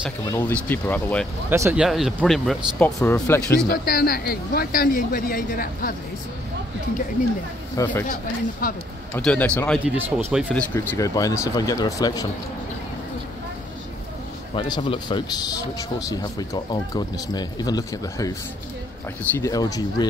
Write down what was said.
Second, when all these people are out of the way. It's a brilliant spot for a reflection, isn't it? If you go down that end, right down the end where the end of that puddle is, you can get him in there. Perfect. That one in the puddle. I'll do it next one. ID this horse, wait for this group to go by and see if I can get the reflection. Right, let's have a look, folks. Which horsey have we got? Oh, goodness me. Even looking at the hoof, I can see the LG rear.